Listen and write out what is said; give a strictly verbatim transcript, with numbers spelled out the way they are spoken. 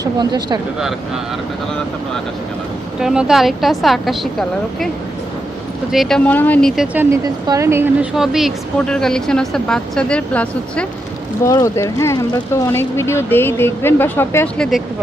পঞ্চাশ টাকা। এটা আরেকটা আরেকটা কালার আছে আপনার আকাশি কালার। এটার মধ্যে আরেকটা আছে আকাশি কালার। ওকে, তো যেটা মনে হয় নিতে চান নিতে পারেন। এখানে সবই এক্সপোর্টের কালেকশন আছে, বাচ্চাদের প্লাস হচ্ছে বড়দের। হ্যাঁ, আমরা তো অনেক ভিডিও দেই, দেখবেন বা শপে আসলে দেখতে পারেন।